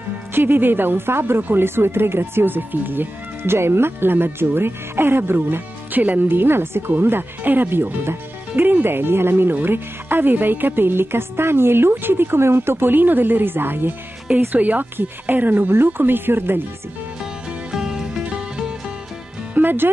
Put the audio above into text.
Ci viveva un fabbro con le sue tre graziose figlie. Gemma, la maggiore, era bruna, Celandina, la seconda, era bionda. Grindelia, la minore, aveva i capelli castani e lucidi come un topolino delle risaie e i suoi occhi erano blu come i fiordalisi. Ma